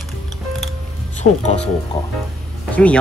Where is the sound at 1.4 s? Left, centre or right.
Left.